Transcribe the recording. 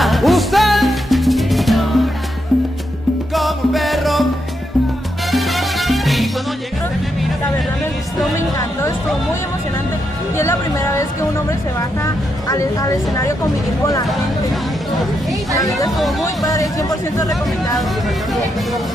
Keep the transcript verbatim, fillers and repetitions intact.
Usted. Como un perro. La verdad me gustó, me encantó, estuvo muy emocionante y es la primera vez que un hombre se baja al, al escenario a convivir con la gente. La verdad estuvo muy padre, cien por ciento recomendado.